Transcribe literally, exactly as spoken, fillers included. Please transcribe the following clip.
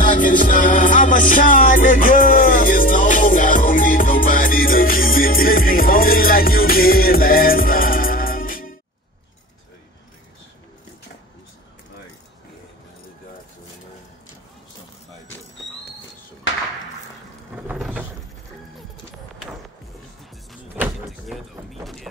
I can shine. I'ma shine, nigga. It's long, I don't need nobody to visit. Leave me lonely like you did last night. Tell you, nigga, shit. Do something night. Yeah, man, we got to, man. Do something night, though. Show you shit, you feel me? Put this movie shit together, me.